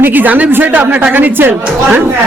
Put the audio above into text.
আপনি কি জানেন বিষয়টা? আপনার টাকা নিচ্ছেন? হ্যাঁ।